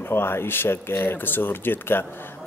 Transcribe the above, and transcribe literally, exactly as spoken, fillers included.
Muxuu ahaa, ii sheeg, kasoo horjeedka.